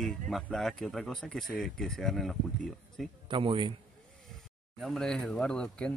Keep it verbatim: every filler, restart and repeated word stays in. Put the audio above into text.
Más plagas que otra cosa que se, que se dan en los cultivos, ¿sí? Está muy bien. Mi nombre es Eduardo Ken.